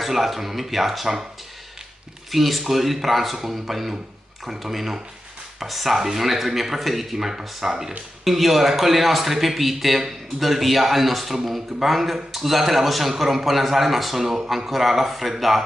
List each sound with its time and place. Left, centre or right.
0.0 s speech: centre
2.3 s a man's voice: centre